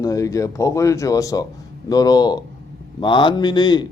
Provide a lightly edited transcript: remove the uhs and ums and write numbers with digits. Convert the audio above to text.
너에게 복을 주어서 너로 만민의